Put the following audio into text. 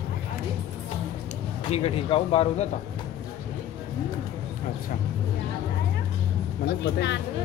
ठीक है, ठीक है, आओ बाहर उधर था। अच्छा, मैंने पता ही।